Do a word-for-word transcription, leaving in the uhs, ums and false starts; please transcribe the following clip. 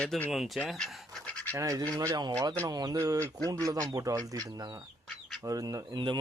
எடுத்துன்னு காமிச்சேன். ஏன்னா இதுக்கு முன்னாடி அவங்க வளர்த்துனவங்க வந்து கூண்டில் தான் போட்டு வளர்த்திட்டு இருந்தாங்க. ஒரு இந்த இந்த.